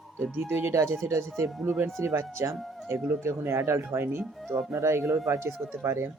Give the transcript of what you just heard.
তো দ্বিতীয় যেটা আছে সেটা হচ্ছে ব্লু পেন্সিল বাচ্চা, এগুলোকে এখনো অ্যাডাল্ট হয়নি, তো আপনারা এগুলো পারচেস করতে পারেন।